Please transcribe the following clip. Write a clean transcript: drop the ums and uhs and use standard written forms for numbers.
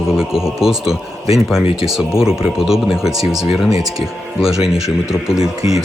Великого посту, День пам'яті собору преподобних отців Звіринецьких, блаженніший митрополит Київський.